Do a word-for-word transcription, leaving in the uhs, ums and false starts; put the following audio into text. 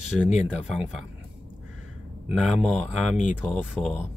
十念的方法。南无阿弥陀佛。